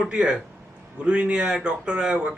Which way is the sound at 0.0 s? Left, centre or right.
Centre.